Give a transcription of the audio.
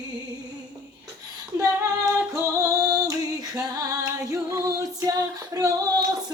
Де колихаються роси.